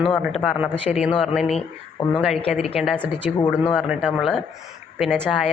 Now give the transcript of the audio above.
എന്ന് പറഞ്ഞിട്ട് പറഞ്ഞപ്പോൾ ശരിയെന്ന് പറഞ്ഞ് ഇനി ഒന്നും കഴിക്കാതിരിക്കേണ്ട, അസിഡിറ്റി കൂടുമെന്ന് പറഞ്ഞിട്ട് നമ്മൾ പിന്നെ ചായ.